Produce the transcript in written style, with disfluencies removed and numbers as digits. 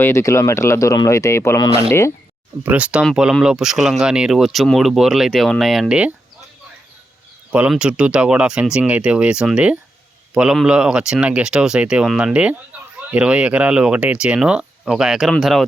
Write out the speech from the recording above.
5 కిలోమీటర్ల దూరంలో అయితే ఈ పొలం ఉందండి. ప్రస్తుతం పొలంలో పుష్కలంగా నీరు వచ్చు 3 బోర్లు అయితే ఉన్నాయండి. పొలం చుట్టూతా కూడా ఫెన్సింగ్ అయితే వేసింది. పొలంలో ఒక చిన్న గెస్ట్ హౌస్ అయితే ఉందండి. 20 ఎకరాలు ఒకటే చేను. ఒక ఎకరం ధర.